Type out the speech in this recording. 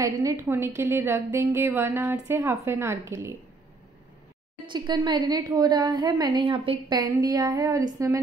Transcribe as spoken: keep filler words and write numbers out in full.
Marinate होने के लिए रख देंगे वन आवर से half an hour के लिए। चिकन मैरिनेट हो रहा है। मैंने यहाँ पे एक पैन लिया है और इसमें मैं।